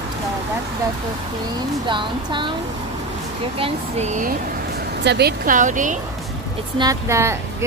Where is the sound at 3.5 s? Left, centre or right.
Right.